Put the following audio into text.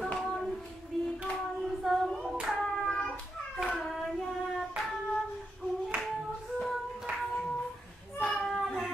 Con vì con giống ba, cả nhà ta cùng yêu thương nhau. Xa.